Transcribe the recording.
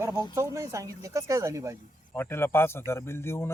बरं भाऊ, चव नाही सांगितले, कस काय झाली भाजी? हॉटेलला 5000 बिल देऊन.